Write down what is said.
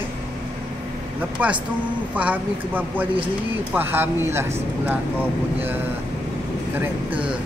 Lepas tu fahami kemampuan diri sendiri, fahamilah pula kau punya karakter.